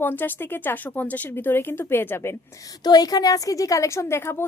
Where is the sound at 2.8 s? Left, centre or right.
Left.